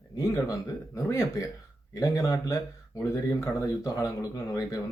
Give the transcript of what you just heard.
நீங்கள் வந்து நிறைய பேர் இலங்கை நாட்டில் உங்களுக்கு தெரியும், கடந்த யுத்த காலங்களுக்கு நிறைய பேர் வந்து